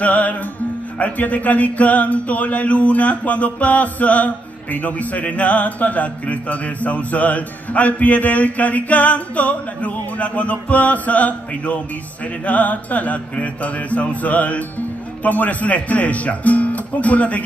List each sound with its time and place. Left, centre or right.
0.0 s music: left